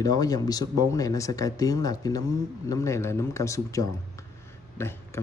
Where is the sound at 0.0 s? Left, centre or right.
Centre.